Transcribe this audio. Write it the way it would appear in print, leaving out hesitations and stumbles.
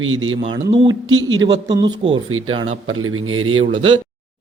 വീതിയുമാണ്. 121 square feet ആണ് upper living area ഉള്ളത്.